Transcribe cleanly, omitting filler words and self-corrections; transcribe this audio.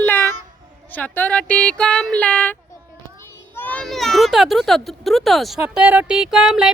17টি কমলা। দ্রুত দ্রুত দ্রুত। 17টি কমলা।